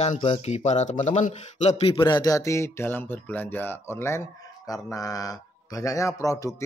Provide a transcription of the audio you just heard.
Bagi para teman-teman lebih berhati-hati dalam berbelanja online karena banyaknya produk.